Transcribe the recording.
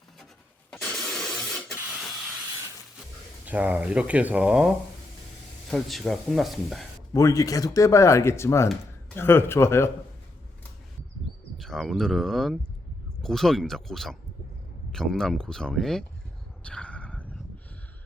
자, 이렇게 해서 설치가 끝났습니다. 뭐 이게 계속 떼봐야 알겠지만 좋아요. 자, 오늘은 고성입니다. 고성. 경남 고성에 자,